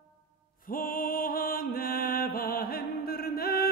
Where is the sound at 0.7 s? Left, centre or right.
Left.